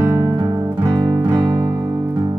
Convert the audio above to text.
(no speech)